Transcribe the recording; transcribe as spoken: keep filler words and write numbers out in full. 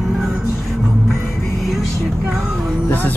This is